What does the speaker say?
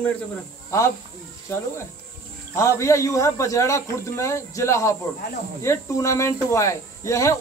आप चालू है? हाँ भैया, यू है बझेड़ा खुर्द में, जिला हापुड़। ये टूर्नामेंट हुआ है। ये है।